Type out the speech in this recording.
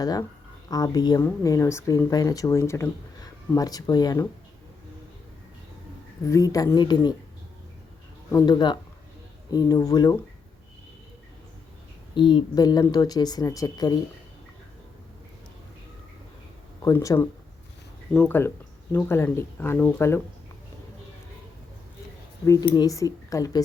కదా, ఆ బియ్యము నేను స్క్రీన్ పైన చూపించడం మర్చిపోయాను. వీటన్నిటిని ముందుగా ఈ నువ్వులు, ఈ బెల్లంతో చేసిన చక్కెర, కొంచెం నూకలండి, ఆ నూకలు వీటిని వేసి కలిపేసి.